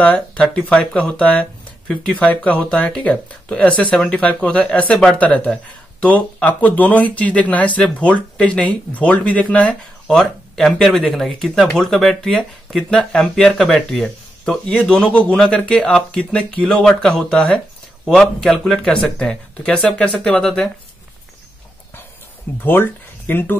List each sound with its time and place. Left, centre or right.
0.0 s speech: centre
10.1 s speech: centre
22.6 s speech: left